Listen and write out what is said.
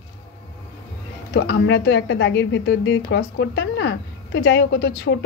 তো আমরা তো একটা দাগের ভেতর দিয়ে ক্রস করতাম না, তো যাই হোক ও তো ছোটো।